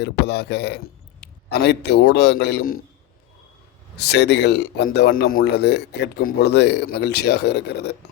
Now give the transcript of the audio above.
இருப்பதாக அனைத்து ஊடகங்களிலும் செய்திகள் வந்த வண்ணம் உள்ளது. கேட்கும் பொழுது மகிழ்ச்சியாக இருக்கிறது.